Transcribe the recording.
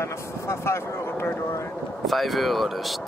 €5 per door. €5 dus.